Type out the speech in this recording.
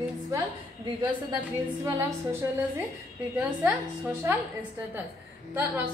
Principal, দ্বিতীয় হচ্ছে the principle of sociology, তৃতীয় হচ্ছে সোশ্যাল স্ট্যাটাস। তা।